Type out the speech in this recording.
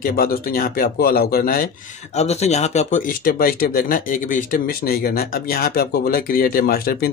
के बाद दोस्तों यहाँ पे आपको अलाउ करना है। अब दोस्तों यहाँ पे आपको step by step देखना है, एक भी स्टेप मिस नहीं करना है। अब यहाँ पे आपको बोला create a master pin.